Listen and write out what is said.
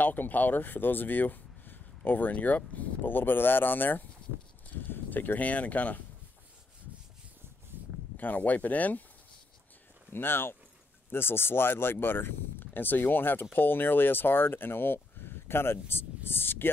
Talcum powder for those of you over in Europe. Put a little bit of that on there. Take your hand and kind of wipe it in. Now this will slide like butter. And so you won't have to pull nearly as hard, and it won't kind of skip.